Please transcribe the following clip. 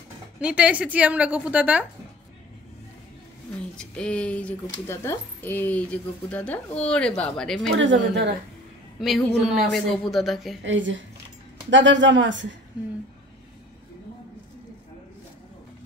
নিতে এসেছি আমরা গপু দাদা। এই যে গপু দাদা, এই যে গপু দাদা। ওরে বাবা রে, মেহু বুনু নেবে গপু দাদাকে। এই যে দাদার জামা আছে।